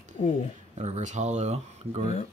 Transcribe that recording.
Ooh. Got a reverse holo. Yep.